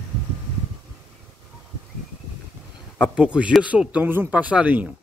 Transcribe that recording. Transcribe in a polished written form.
Há poucos dias soltamos um passarinho.